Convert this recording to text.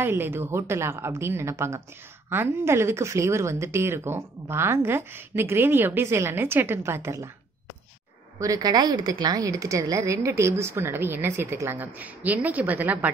இல்லை இது ஹோட்டலா அப்படின்னு நினைப்பாங்க. அந்த அளவுக்கு ஃப்ளேவர் வந்துட்டே இருக்கும். வாங்க இந்த கிரேவி எப்படி செய்யலான்னு சட்டுன்னு பார்த்துடலாம். ஒரு கடாய் எடுத்துக்கலாம். எடுத்துட்டு அதில் 2 டேபிள் ஸ்பூன் அளவு எண்ணெய் சேர்த்துக்கலாங்க. எண்ணெய்க்கு பதிலாக